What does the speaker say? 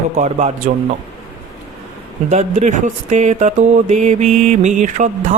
করবার জন্য। দদৃশুস্তে ততো দেবী।